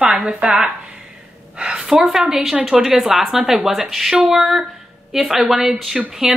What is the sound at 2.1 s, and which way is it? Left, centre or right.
Speech, centre.